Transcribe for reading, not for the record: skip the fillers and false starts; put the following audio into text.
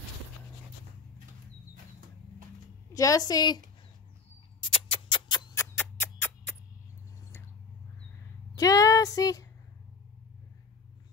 Jesse. Jesse.